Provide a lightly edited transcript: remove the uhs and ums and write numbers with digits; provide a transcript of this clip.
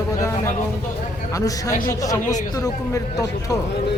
অবদান এবং আনুষঙ্গিক সমস্ত রকমের তথ্য।